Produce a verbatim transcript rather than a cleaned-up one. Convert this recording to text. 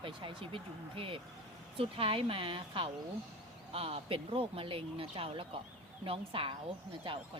ไปใช้ชีวิตอยู่กรุงเทพ สุดท้ายมาเขา เอ่อเป็นโรคมะเร็งนะเจ้าแล้วก็น้องสาวนะเจ้าก็